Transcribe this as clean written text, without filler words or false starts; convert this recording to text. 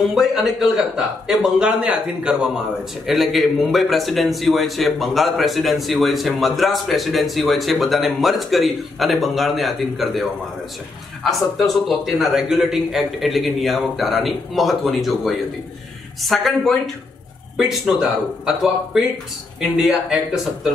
મુંબઈ અને કલકત્તા એ બંગાળને આધીન કરવામાં આવે છે. એટલે કે મુંબઈ પ્રેસિડેન્સી હોય છે, બંગાળ પ્રેસિડેન્સી હોય છે, મદ્રાસ પ્રેસિડેન્સી હોય છે, બધાને મર્જ કરી અને બંગાળને આધીન કરી દેવામાં આવે છે. આ 1773ના રેગ્યુલેટિંગ એક્ટ એટલે કે નિયામક ધારાની મહત્વની જોગવાઈ હતી. સેકન્ડ પોઈન્ટ, પિટ્સનો ધારો અથવા pits India act.